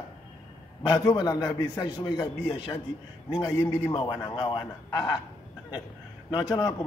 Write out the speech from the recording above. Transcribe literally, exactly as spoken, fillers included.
Bato balandaka message so bayika Biya Shanti ndenge ayembeli mawa na nga wana. Ah, na tianaka.